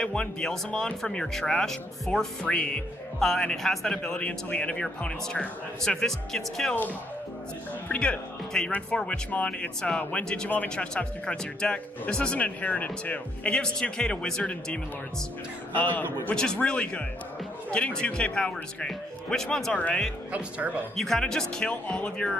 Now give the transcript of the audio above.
One Beelzemon from your trash for free, and it has that ability until the end of your opponent's turn. So if this gets killed, it's pretty good. Okay, you run 4 Witchmon. It's when Digivolving trash taps 3 cards of your deck. This isn't inherited too. It gives 2k to Wizard and Demon Lords, which is really good. Getting 2k power is great. Witchmon's alright. Helps turbo. You kind of just kill all of your